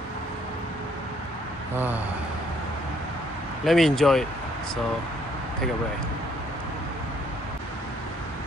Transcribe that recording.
Let me enjoy it. So take a break.